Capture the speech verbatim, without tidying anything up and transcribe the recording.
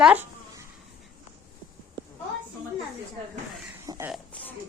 O sizin alacağınız. Evet.